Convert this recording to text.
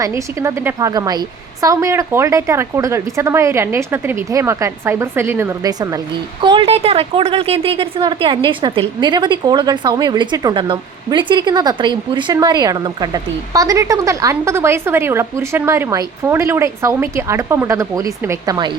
അന്വേഷിക്കുന്നതിന്റെ ഭാഗമായി സൗമ്യയുടെ call data റെക്കോർഡുകൾ വിശദമായ ഒരു അന്വേഷണത്തിന് വിധേയമാക്കാൻ സൈബർ സെല്ലിന് നിർദ്ദേശം നൽകി. കോൾ ഡേറ്റ റെക്കോർഡുകൾ കേന്ദ്രീകരിച്ച് നടത്തിയ അന്വേഷണത്തിൽ നിരവധി കോളുകൾ സൗമ്യ വിളിച്ചിട്ടുണ്ടെന്നും വിളിച്ചിരിക്കുന്നതത്രയും പുരുഷന്മാരെയാണെന്നും കണ്ടെത്തി. 18 മുതൽ 50 വയസ്സുവരെയുള്ള പുരുഷന്മാരുമായി ഫോണിലൂടെ സൗമ്യയ്ക്ക് അടുപ്പമുണ്ടെന്ന് പോലീസിന് വ്യക്തമായി.